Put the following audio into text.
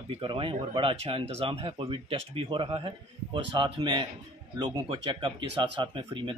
भी करवाएं और बड़ा अच्छा इंतज़ाम है। कोविड टेस्ट भी हो रहा है और साथ में लोगों को चेकअप के साथ साथ में फ्री में।